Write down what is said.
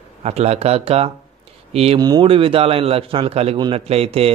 అట్లా కాక ఈ మూడు విధాలైన లక్షణాలు కలిగి ఉన్నట్లయితే.